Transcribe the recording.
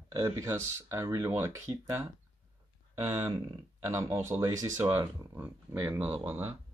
Because I really want to keep that. And I'm also lazy, so I'll make another one there.